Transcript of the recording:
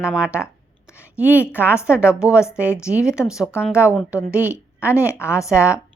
అన్నమాట. ఈ కాస్త డబ్బు వస్తే జీవితం సుఖంగా ఉంటుంది అనే ఆశ.